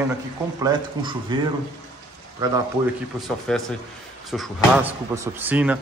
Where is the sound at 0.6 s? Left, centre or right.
Centre.